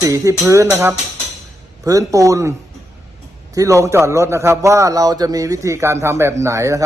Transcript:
สีที่พื้นนะครับ พื้นปูน ที่โรงจอดรถนะครับ ว่าเราจะมีวิธีการทำแบบไหนนะครับ